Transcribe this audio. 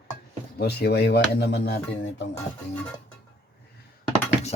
Tapos hiwa-hiwain naman natin itong ating.